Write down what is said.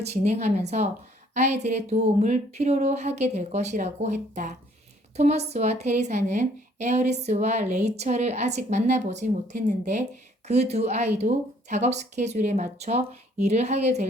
진행하면서 아이들의 도움을 필요로 하게 될 것이라고 했다. 토머스와 테리사는 에어리스와 레이철을 아직 만나보지 못했는데 그 두 아이도 작업 스케줄에 맞춰 일을 하게 될